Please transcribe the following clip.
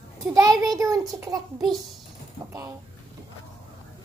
Today we're doing chicken like beef, okay?